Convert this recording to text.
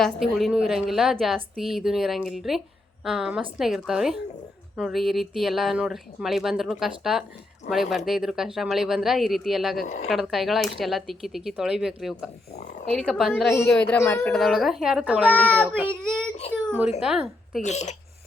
ಜಾಸ್ತಿ ಹುಳಿನೂ ಇರಂಗಿಲ್ಲ, ಜಾಸ್ತಿ ಇದೂ ಇರಂಗಿಲ್ಲ ರೀ. ಮಸ್ತ್ನಾಗ ಇರ್ತಾವೆ ರೀ. ನೋಡಿರಿ, ಈ ರೀತಿ ಎಲ್ಲ ನೋಡಿರಿ. ಮಳೆ ಬಂದ್ರೂ ಕಷ್ಟ, ಮಳೆ ಬರದೇ ಇದ್ರೂ ಕಷ್ಟ. ಮಳೆ ಬಂದ್ರೆ ಈ ರೀತಿ ಎಲ್ಲ ಕಡ್ದ ಕಾಯಿಗಳ ಇಷ್ಟೆಲ್ಲ ತಿಕ್ಕಿ ತಿಕ್ಕಿ ತೊಳಿಬೇಕು ರೀ ಅವಕ್ಕೆ. ಎದಕ್ಕಪ್ಪ ಅಂದ್ರೆ ಹಿಂಗೆ ಒಯ್ದ್ರೆ ಮಾರ್ಕೆಟ್ದೊಳಗೆ ಯಾರು ತೊಗೊಳಂಗಿಲ್ಲ ರೀ ಅವಕ್ಕೆ. ಮುರಿತಾ ತೆಗಿಯಪ್ಪ.